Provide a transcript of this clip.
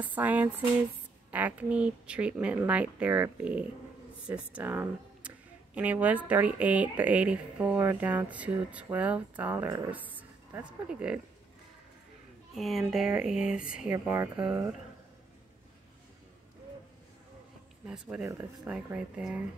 Sciences Acne Treatment Light Therapy System. And it was $38 to $84 down to $12. That's pretty good. And there is your barcode. That's what it looks like right there.